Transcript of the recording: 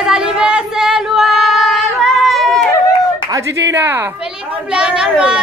Anniversaire, Luan! A Gigina! Feliz cumpleaños, Luan!